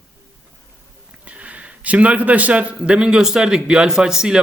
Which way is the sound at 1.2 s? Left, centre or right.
Centre.